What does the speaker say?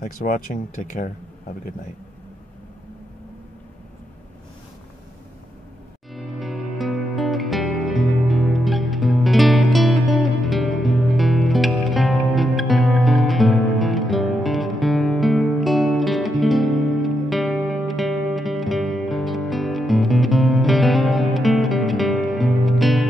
Thanks for watching. Take care. Have a good night.